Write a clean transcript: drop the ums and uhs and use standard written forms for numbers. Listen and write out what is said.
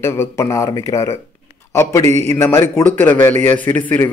Work பண்ண ஆரம்பிக்கிறாரு. அப்படி இந்த மாதிரி கொடுக்குற வேலையை சிறு சிறு